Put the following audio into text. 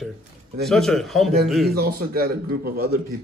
Such a humble dude. He's also got a group of other people.